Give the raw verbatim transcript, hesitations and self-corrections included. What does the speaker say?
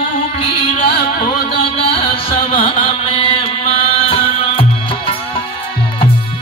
की रखो दादा सभा में मान।